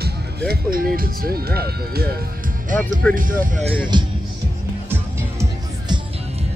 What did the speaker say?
I definitely need to zoom out, but yeah, vibes are pretty dope out here.